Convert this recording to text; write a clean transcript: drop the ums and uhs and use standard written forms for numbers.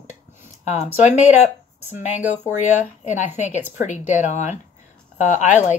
So I made up some mango for you, and I think it's pretty dead on. I like